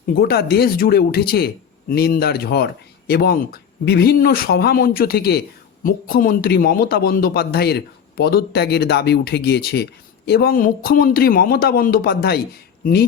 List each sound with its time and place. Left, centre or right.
0.1 s speech: left